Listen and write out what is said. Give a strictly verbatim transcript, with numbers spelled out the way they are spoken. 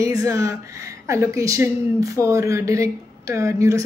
Uh, allocation for uh, direct uh, neurosurgery.